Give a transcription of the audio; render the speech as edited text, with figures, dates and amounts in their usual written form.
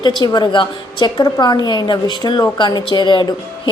చివరగా చక్రపాణి అయిన విష్ణులోకాన్ని చేరాడు.